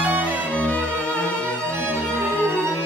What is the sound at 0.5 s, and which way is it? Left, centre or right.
Music, left.